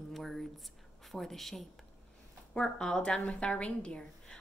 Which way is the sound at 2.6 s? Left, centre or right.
Centre.